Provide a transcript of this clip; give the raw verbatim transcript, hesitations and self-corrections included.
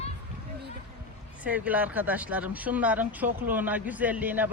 Sevgili arkadaşlarım, şunların çokluğuna, güzelliğine.